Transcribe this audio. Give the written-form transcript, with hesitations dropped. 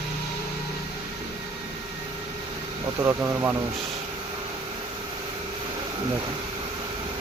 কত রকমের মানুষ দেখেন।